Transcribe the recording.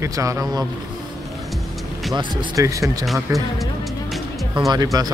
जा रहा हूँ अब बस स्टेशन जहाँ पे हमारी बस।